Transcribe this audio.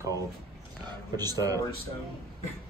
Called? But just a Quarry stone.